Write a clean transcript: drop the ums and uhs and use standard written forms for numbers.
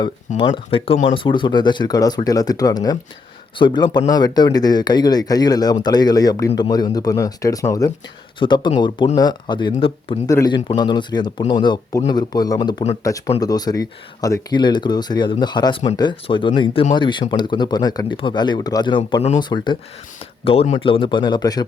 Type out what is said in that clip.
வெக்கமான சூடு சொல்கிற ஏதாச்சும் இருக்காடா சொல்லிட்டு எல்லாம் திட்டுறானுங்க. ஸோ இப்படிலாம் பண்ணால் வெட்ட வேண்டியது கைகளை இல்லை அவன் தலைகளை அப்படின்ற மாதிரி வந்து பண்ண ஸ்டேட்டஸ்லாம் ஆகுது. ஸோ தப்புங்க. ஒரு பொண்ணை, அது எந்த ரிலீஜன் பொண்ணாக இருந்தாலும் சரி, அந்த பொண்ணை வந்து பொண்ணு விருப்பம் இல்லாமல் அந்த பொண்ணை டச் பண்ணுறதோ சரி, அதை கீழே இழுக்கிறதோ சரி, அது வந்து ஹராஸ்மெண்ட்டு. ஸோ இது வந்து இந்த மாதிரி விஷயம் பண்ணதுக்கு வந்து பண்ண கண்டிப்பாக வேலையை விட்டு ராஜினாமா பண்ணணும்னு சொல்லிட்டு கவர்மெண்ட்டில் வந்து பண்ண எல்லாம் ப்ரெஷர்.